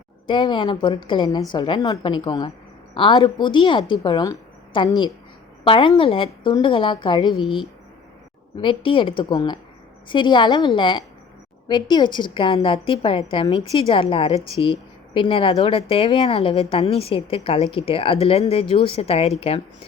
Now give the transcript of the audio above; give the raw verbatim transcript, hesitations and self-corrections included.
தேவையான பொருட்கள் என்ன சொல்கிறேன், நோட் பண்ணிக்கோங்க. ஆறு புதிய அத்திப்பழம், தண்ணீர். பழங்களை துண்டுகளாக கழுவி வெட்டி எடுத்துக்கோங்க. சிறிய அளவில் வெட்டி வச்சுருக்க அந்த அத்திப்பழத்தை மிக்சி ஜாரில் அரைச்சி பின்னர் அதோட தேவையான அளவு தண்ணி சேர்த்து கலக்கிட்டு அதுலேருந்து ஜூஸை தயாரிக்க.